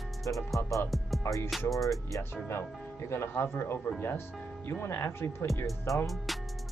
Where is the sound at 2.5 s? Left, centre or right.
Left.